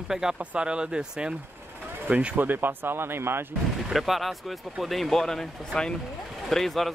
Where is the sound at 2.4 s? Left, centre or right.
Right.